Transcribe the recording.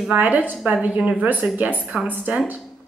Divided by the universal gas constant.